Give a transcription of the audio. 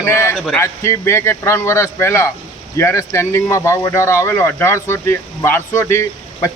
અને આજથી 2 કે 3 વર્ષ પહેલાં જ્યારે સ્ટેન્ડિંગમાં ભાવ વધારો આવેલો 1800થી 1200થી.